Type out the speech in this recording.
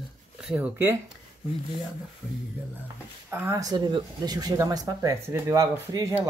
Ferrou o quê? Bebi água fria, gelada. Ah, você bebeu. Deixa eu chegar mais pra perto. Você bebeu água fria e gelada.